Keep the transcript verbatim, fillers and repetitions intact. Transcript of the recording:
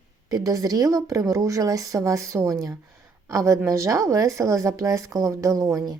Підозріло примружилась сова Соня, а ведмежа весело заплескало в долоні.